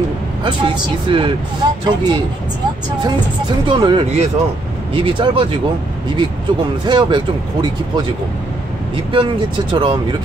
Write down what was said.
할 수 있을 저기 생존을 위해서 잎이 짧아지고 잎이 조금 세엽에 좀 골이 깊어지고 입변 개체처럼 이렇게.